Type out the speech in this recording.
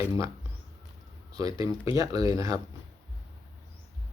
ต็มอะ สวยเต็มเปี้ยเลยนะครับ